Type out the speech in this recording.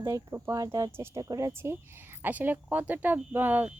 উপহার দেওয়ার চেষ্টা করেছি। আসলে কতটা।